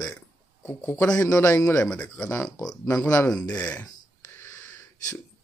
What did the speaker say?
ここら辺のラインぐらいまでかな、こうなくなるんで、